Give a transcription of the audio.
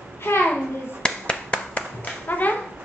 Hands. 맞아요?